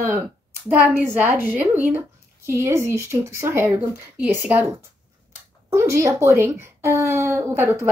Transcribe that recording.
Da amizade genuína que existe entre o Sr. Harrigan e esse garoto. Um dia, porém, o garoto vai